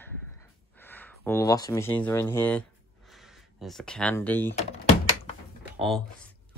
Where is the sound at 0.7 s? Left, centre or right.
Centre.